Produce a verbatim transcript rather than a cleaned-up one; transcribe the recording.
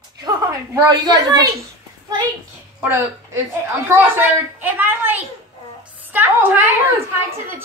God. Bro, you guys are like, like. Hold up. It's I'm cross-haired. Like, am I like stuck tied Oh, hey, look. or tied to the